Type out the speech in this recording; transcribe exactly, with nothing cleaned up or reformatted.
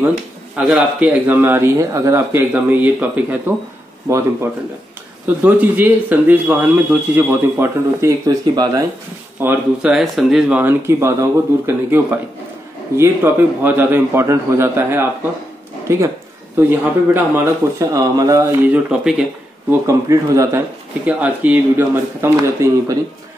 अगर आपके एग्जाम में आ रही है, अगर आपके एग्जाम में ये टॉपिक है तो बहुत इंपॉर्टेंट है। तो दो चीजें संदेश वाहन में दो चीजें बहुत इंपॉर्टेंट होती है, एक तो इसकी बाधाएं और दूसरा है संदेश वाहन की बाधाओं को दूर करने के उपाय। ये टॉपिक बहुत ज्यादा इंपॉर्टेंट हो जाता है आपका, ठीक है। तो यहाँ पे बेटा हमारा क्वेश्चन, हमारा ये जो टॉपिक है वो कंप्लीट हो जाता है, ठीक है। आज की ये वीडियो हमारी खत्म हो जाती है यहीं पर ही।